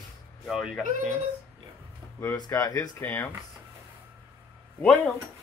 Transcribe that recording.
Oh, you got the cams? Yeah. Lewis got his cams. Wham!